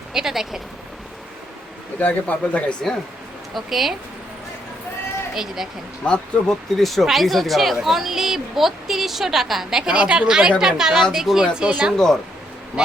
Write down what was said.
এটা দেখেন। এটা আগে পার্পল দেখাইছি, হ্যাঁ। ওকে, এই যে দেখেন। মাত্র 3200। প্রাইস হচ্ছে অনলি 3200 টাকা। দেখেন, এটার আরেকটা কালার দেখিয়েছিলাম। সুন্দর।